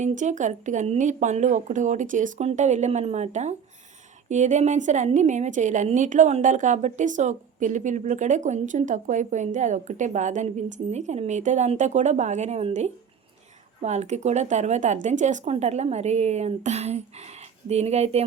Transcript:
నుంచే కరెక్ట్గా అన్ని పనులు ఒకటి ఒకటి చేసుకుంటూ వెళ్ళామన్నమాట. ఏదేమైనా సరే అన్నీ మేమే చేయాలి, అన్నిట్లో ఉండాలి కాబట్టి. సో పెళ్లి పిలుపులు కూడా కొంచెం తక్కువ అయిపోయింది, అది ఒక్కటే బాధ అనిపించింది. కానీ మిగతాదంతా కూడా బాగానే ఉంది. వాళ్ళకి కూడా తర్వాత అర్థం చేసుకుంటారులే, మరీ అంత దీనికైతే.